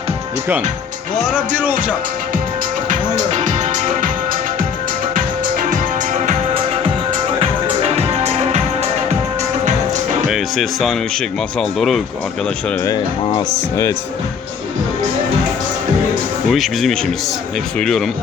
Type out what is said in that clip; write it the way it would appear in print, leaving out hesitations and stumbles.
Gürkan. Bu ara bir olacak. Ona göre. Evet, ses, sahne, ışık, masal, doruk arkadaşlar ve mas. Evet. Bu iş bizim işimiz. Hep söylüyorum.